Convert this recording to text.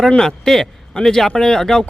તે અને જે આપણે અગાઉ.